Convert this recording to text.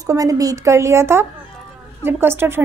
इसको मैंने बीट कर लिया था। जब कस्टर्ड।